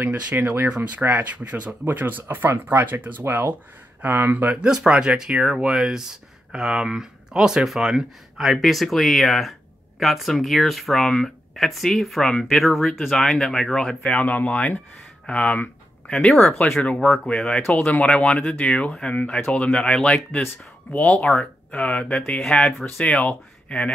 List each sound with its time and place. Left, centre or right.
0.4 s speech: right
0.7 s speech: right
4.6 s speech: centre
14.0 s speech: left
17.0 s speech: centre
17.3 s speech: centre
20.9 s speech: left
21.2 s speech: centre